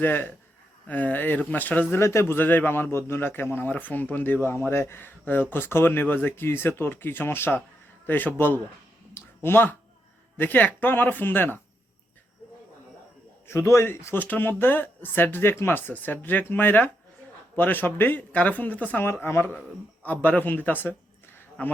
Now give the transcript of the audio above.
যে এরকম স্ট্যাটাস দিলে তো বোঝা যাইবে আমার বন্ধুরা কেমন, আমার ফোন টোন দিব, আমারে খোঁজখবর নিব যে কী হয়েছে তোর, কী সমস্যা, তো এইসব বলবো। উমা দেখি একটা আমার ফোন দেয় না, শুধু ওই পোস্টের মধ্যে স্যাড রিয়েক্ট মারছে। স্যাড রিয়েক্ট মাইরা পরে সবটি কারে ফোন দিতেছে, আমার আমার আব্বারে ফোন দিতেছে। আমার।